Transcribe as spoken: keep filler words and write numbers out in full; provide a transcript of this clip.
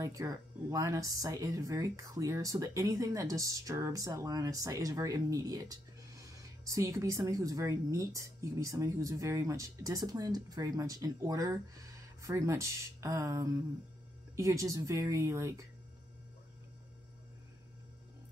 Like your line of sight is very clear, so that anything that disturbs that line of sight is very immediate. So you could be somebody who's very neat. You could be somebody who's very much disciplined, very much in order, very much, um, you're just very like,